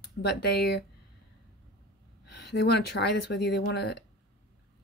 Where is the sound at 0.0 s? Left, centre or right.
Left.